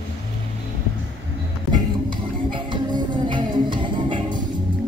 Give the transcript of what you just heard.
(no speech)